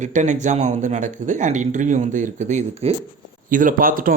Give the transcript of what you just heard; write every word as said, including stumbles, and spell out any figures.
Return எக்ஸாமாக வந்து நடக்குது. And interview வந்து இருக்குது இதுக்கு. இதில் பார்த்துட்டோம்.